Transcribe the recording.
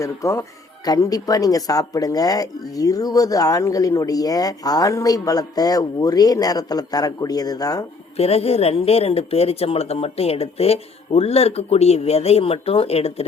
இருக்கும். கண்டிப்பாக நீங்கள் சாப்பிடுங்க. 20 ஆண்களினுடைய ஆண்மை பலத்தை ஒரே நேரத்தில் தரக்கூடியது தான். பிறகு ரெண்டே ரெண்டு பேரிச்சம்பழத்தை மட்டும் எடுத்து உள்ளே இருக்கக்கூடிய விதையை மட்டும் எடுத்துடுங்க.